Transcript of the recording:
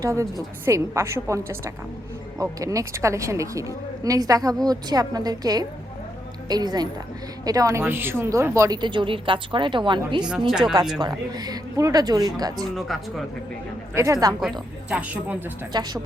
এটা হবে blue, same 550 টাকা। ওকে, নেক্সট কালেকশন দেখিয়ে দিই। নেক্সট দেখাবো হচ্ছে আপনাদেরকে এই ডিজাইনটা। এটা অনেক বেশি সুন্দর, বডিতে জরির কাজ করা। এটা ওয়ান পিস, নিচেও কাজ করা, পুরোটা জরির কাজ। পূর্ণ কাজ করা থাকবে এখানে। এটার দাম কত? 450 টাকা। 400।